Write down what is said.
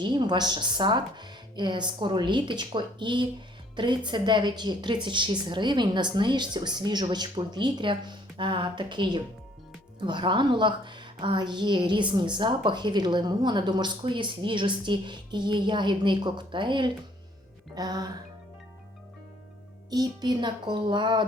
Дім, ваш сад, скоро літечко, і 39, 36 гривень на знижці освіжувач повітря, такий в гранулах. Є різні запахи від лимона до морської свіжості, і є ягідний коктейль, і пінаколада.